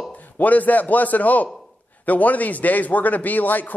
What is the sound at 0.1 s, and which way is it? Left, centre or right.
A man's voice, left.